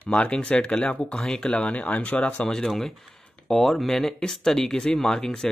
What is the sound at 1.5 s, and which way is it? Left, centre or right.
Speech, left.